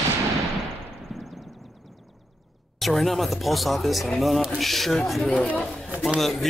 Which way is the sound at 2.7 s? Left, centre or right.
Centre.